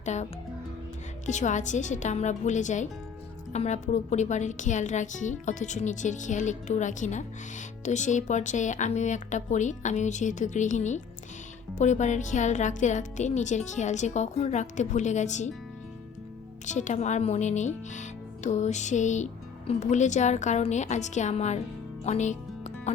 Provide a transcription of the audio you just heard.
একটা কিছু আছে, সেটা আমরা ভুলে যাই। আমরা পুরো পরিবারের খেয়াল রাখি, অথচ নিজের খেয়াল একটু রাখি না। তো সেই পর্যায়ে আমিও একটা পড়ি। আমিও যেহেতু গৃহিণী, পরিবারের খেয়াল রাখতে রাখতে নিজের খেয়াল যে কখন রাখতে ভুলে গেছি সেটা আমার মনে নেই। তো সেই ভুলে যাওয়ার কারণে আজকে আমার অনেক।